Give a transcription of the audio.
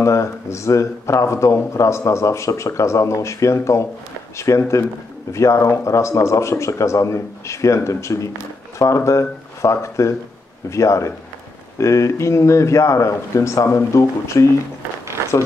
Z prawdą raz na zawsze przekazaną świętym, wiarą raz na zawsze przekazanym świętym, czyli twarde fakty wiary. Inny wiarę w tym samym duchu, czyli